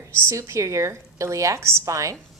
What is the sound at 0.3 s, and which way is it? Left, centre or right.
A woman's voice, right.